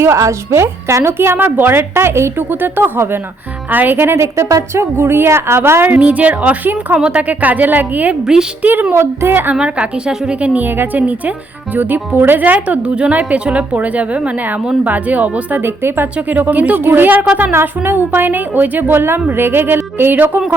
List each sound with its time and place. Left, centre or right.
0.0 s a woman's voice: right
2.5 s a woman's voice: right
4.2 s a woman's voice: right
5.9 s a woman's voice: right
9.6 s a woman's voice: centre
15.6 s a woman's voice: right
16.1 s a woman's voice: right